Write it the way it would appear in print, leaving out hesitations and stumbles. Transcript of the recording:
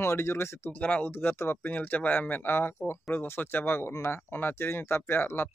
ᱟᱹᱰᱤ ᱡᱳᱨ ᱜᱮ ᱥᱤᱛᱩᱝ ᱠᱟᱱᱟ, ᱩᱫᱽᱜᱟᱹᱨ ᱛᱮ ᱵᱟᱯᱮ ᱧᱮᱞ ᱪᱟᱵᱟᱭᱟ, ᱢᱮᱫᱦᱟ ᱠᱚ ᱯᱩᱨᱟᱹ ᱜᱚᱥᱚ ᱪᱟᱵᱟ ᱜᱚᱫ ᱮᱱᱟ᱾ ᱚᱱᱟ ᱪᱮᱫ ᱤᱧ ᱢᱮᱛᱟ ᱯᱮᱭᱟ,